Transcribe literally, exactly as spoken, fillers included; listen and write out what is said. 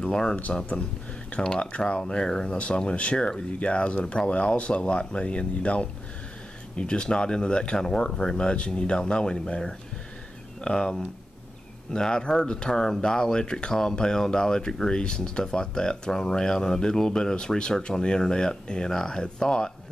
To learn something, kind of like trial and error, and so I'm gonna share it with you guys that are probably also like me, and you don't, you're just not into that kind of work very much, and you don't know any better. Um, now, I'd heard the term dielectric compound, dielectric grease, and stuff like that thrown around, and I did a little bit of research on the internet, and I had thought